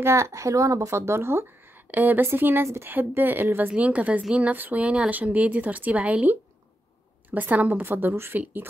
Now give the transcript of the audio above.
حلوة أنا بفضلها. بس في ناس بتحب الفازلين كفازلين نفسه يعني علشان بيدي ترطيب عالي، بس أنا ما بفضلوش في الايد.